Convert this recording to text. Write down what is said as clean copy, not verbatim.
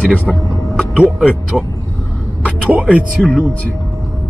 Интересно, кто это? Кто эти люди?